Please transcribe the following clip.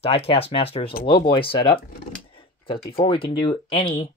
Diecast Masters lowboy setup, because before we can do any